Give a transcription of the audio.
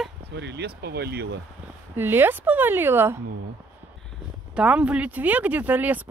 Смотри, лес повалило. Лес повалило? Ну. Там в Литве где-то лес.